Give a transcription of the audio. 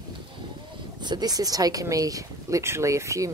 So this has taken me literally a few